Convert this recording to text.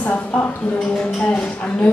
Up in a warm bed and no.